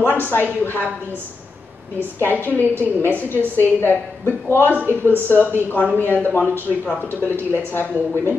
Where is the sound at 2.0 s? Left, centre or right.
Left.